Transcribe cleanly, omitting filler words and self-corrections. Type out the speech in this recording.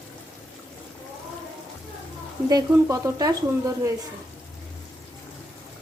দেখুন কতটা সুন্দর হয়েছে।